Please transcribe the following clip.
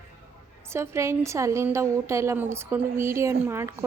So friends, ಅಲ್ಲಿಂದ ಊಟ ಎಲ್ಲ ಮುಗಿಸ್ಕೊಂಡು ವೀಡಿಯೋನ ಮಾಡ್ಕೊಂಡು.